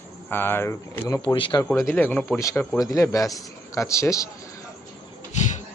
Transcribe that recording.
আর এগুলো পরিষ্কার করে দিলে ব্যাস কাজ শেষ।